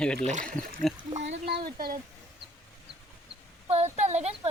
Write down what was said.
भेटलंय. नाही भेटत, पळतं लगेच.